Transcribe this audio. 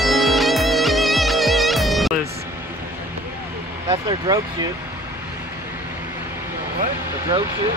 That's their drogue chute. What? The drogue chute.